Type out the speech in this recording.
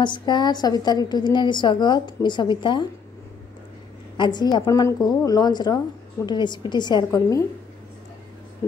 ନମସ୍କାର, ସବିତା ୟୁଟ୍ୟୁବ୍ ଦୁନିଆରେ ସ୍ୱାଗତ। ମୁଇଁ ସବିତା। ଆଜି ଆପଣମାନଙ୍କୁ ଲଞ୍ଚର ଗୋଟେ ରେସିପିଟି ସେୟାର କରମି।